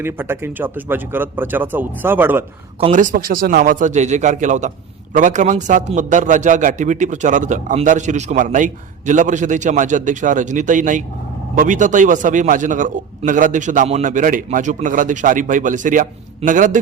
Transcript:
फटाक्यांची आतषबाजी करत प्रचाराचा उत्साह वाढवत काँग्रेस पक्षाच्या नावाचा जय जयकार केला होता. प्रभाग क्रमांक 7 मतदार राजा गाठीभेटी प्रचारार्थ आमदार शिरीषकुमार नाईक, जिल्हा परिषदेच्या माजी अध्यक्षा रजनीताई नाईक, बबिताताई वसावे, माजी नगराध्यक्ष दामोन्ना बिराडे, माजी उपनगराध्यक्ष आरिफभाई बलसेरिया, नगराध्यक्ष.